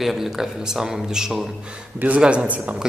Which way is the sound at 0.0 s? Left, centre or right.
Centre.